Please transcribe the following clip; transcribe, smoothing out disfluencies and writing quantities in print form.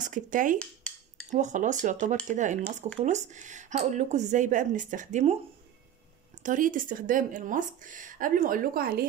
الماسك بتاعي هو خلاص يعتبر كده الماسك خلص. هقول لكم إزاي بقى بنستخدمه، طريقة استخدام الماسك. قبل ما أقول لكم عليه.